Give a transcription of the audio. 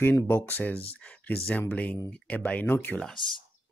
Twin boxes resembling a binoculars.